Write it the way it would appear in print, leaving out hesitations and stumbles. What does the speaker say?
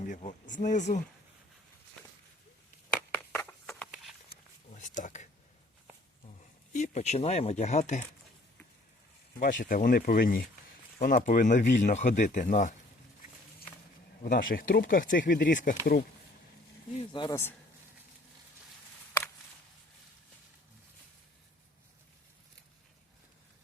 Його знизу. Ось так. І починаємо одягати. Бачите, вона повинна вільно ходити в наших трубках, цих відрізках труб. І зараз.